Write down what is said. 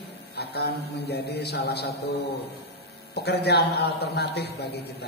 Akan menjadi salah satu pekerjaan alternatif bagi kita.